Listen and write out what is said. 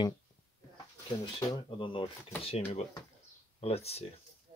Can you see me? I don't know if you can see me, but let's see.